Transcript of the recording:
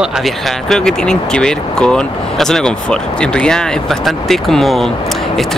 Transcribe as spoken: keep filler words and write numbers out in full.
A viajar creo que tienen que ver con la zona de confort. En realidad es bastante como